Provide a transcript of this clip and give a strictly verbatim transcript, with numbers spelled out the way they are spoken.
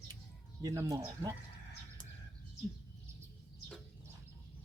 เย็นน้ำหมอกเนาะ